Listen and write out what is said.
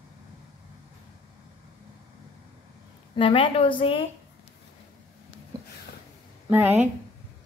ไหนแม่ดูซิ ไหน